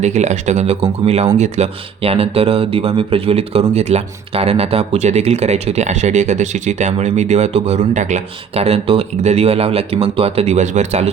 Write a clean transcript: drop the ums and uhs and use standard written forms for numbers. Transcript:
देखील अष्टगंध कुंकुमी लावून घेतलं. यानंतर दिवा मी प्रज्वलित करून घेतला, कारण आता पूजा देखील करायची होती आषाढी एकादशीची, त्यामुळे मी दिवा तो भरून टाकला, कारण तो एकदा दिवा लावला की मग तो आता दिवसभर चालू.